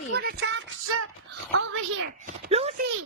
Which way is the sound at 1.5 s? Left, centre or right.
Right.